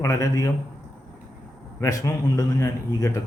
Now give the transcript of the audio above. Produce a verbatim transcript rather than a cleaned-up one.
വളരെയധികം വിഷമം ഉണ്ടെന്ന് ഞാൻ ഈ ഘട്ടത്തിൽ.